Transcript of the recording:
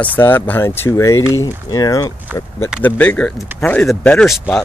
That behind 280, you know, but the bigger, probably the better spot.